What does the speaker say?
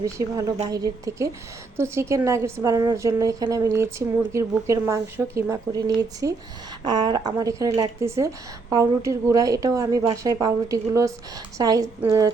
বেশি ভালো বাইরের থেকে। তো চিকেন নাগেটস বানানোর জন্য এখানে আমি নিয়েছি মুরগির বুকের মাংস কিমা করে নিয়েছি। আর আমার এখানে লাগতেছে পাউরুটির গুঁড়া। এটাও আমি বাসায় পাউরুটিগুলো সাইজ।